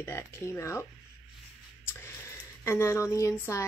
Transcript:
That came out. And then on the inside,